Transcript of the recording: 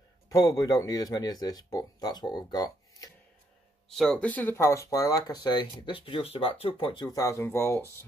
Probably don't need as many as this, but that's what we've got. So this is the power supply. Like I say, this produces about 2.2 thousand volts.